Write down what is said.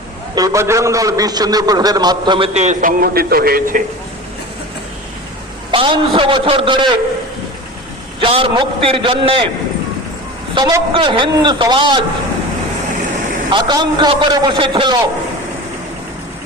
এই বজরং দল বিশ্ব হিন্দু পরিষদের মাধ্যমেতে সংগঠিত হয়েছে। 500 বছর ধরে যার মুক্তির জন্যে সমগ্র হিন্দু সমাজ আকাঙ্ক্ষা করে বসেছিল।